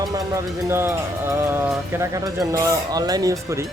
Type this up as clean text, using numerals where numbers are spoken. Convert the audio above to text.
আমরা বিভিন্ন কেনাকাটার জন্য অনলাইন ইউজ করি।